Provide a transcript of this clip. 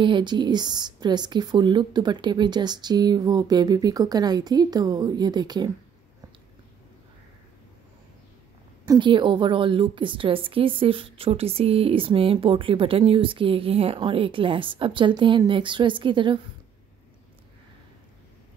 ये है जी इस ड्रेस की फुल लुक। दुपट्टे पे जस्ट जी वो बेबी भी को कराई थी, तो ये देखें ये ओवरऑल लुक इस ड्रेस की। सिर्फ छोटी सी इसमें पोटली बटन यूज़ किए गए हैं और एक लेस। अब चलते हैं नेक्स्ट ड्रेस की तरफ।